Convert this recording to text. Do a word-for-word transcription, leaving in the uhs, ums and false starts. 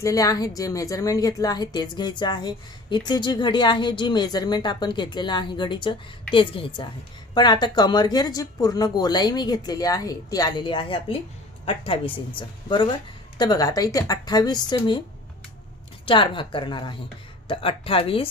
घेतलेले आहेत, जे मेजरमेंट घेतलं आहे तेच घ्यायचं आहे. इथली जी घडी आहे, जी मेजरमेंट आपण घेतलेलं आहे घडीचं, तेच घ्यायचं आहे. पण आता कमरघेर जी पूर्ण गोलाई मी घेतलेली आहे ती आलेली आहे आपली अठ्ठावीस इंच, बरोबर. तर बघा, आता इथे अठ्ठावीसचे मी चार भाग करणार आहे. तर अठ्ठावीस.